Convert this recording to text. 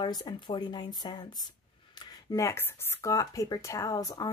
$49. Next, Scott paper towels on